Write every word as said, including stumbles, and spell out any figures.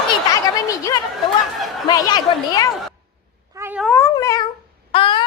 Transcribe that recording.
ที่ตายก็ไม่มีเยื่อสักตัว แม่ยายคนเดียว ตายโอ้งแล้ว เออ